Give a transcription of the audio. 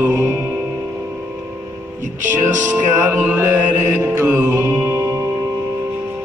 You just gotta let it go.